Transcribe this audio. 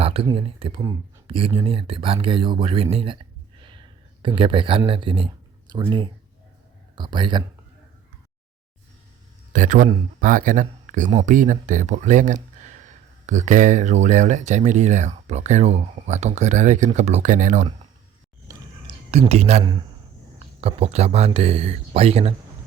ล่าวถึงอยู่นี่ ที่ผมยืนอยู่นี่ ที่บ้านแกอยู่บริเวณนี้แหละ ถึงแกไปกันนะทีนี้ วันนี้ก็ไปกัน แต่ส่วนป้าแกนั้น คือหมอผีนั้น แต่แหลงนั้น คือแกรู้แล้วแหละ ใจไม่ดีแล้ว เพราะแกรู้ว่าต้องเกิดอะไรขึ้นกับลูกแกแน่นอน ถึงที่นั่น กับพวกชาวบ้านที่ไปกันนั้น